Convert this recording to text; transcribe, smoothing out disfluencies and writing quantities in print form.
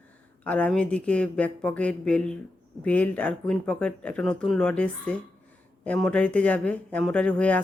আর আমি এদিকে back pocket, belt আর queen pocket একটা নতুন লট এসছে, এমোটারিতে যাবে, এমোটারি হয়ে।